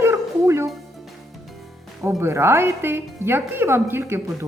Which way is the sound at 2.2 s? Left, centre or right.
Centre.